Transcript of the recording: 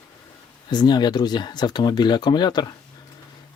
Зняв я, друзі, з автомобіля акумулятор.